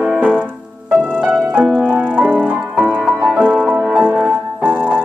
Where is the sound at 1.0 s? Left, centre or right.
Right.